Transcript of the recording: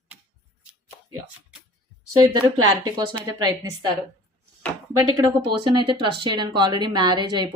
Yeah, so ఇద్దరు clarity కోసం అయితే ప్రయత్నిస్తారు. బట్ ఇక్కడ ఒక పర్సన్ అయితే ట్రస్ట్ చేయడానికి ఆల్రెడీ మ్యారేజ్ అయిపోయింది.